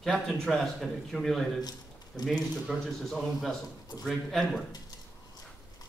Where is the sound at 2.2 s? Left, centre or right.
Centre.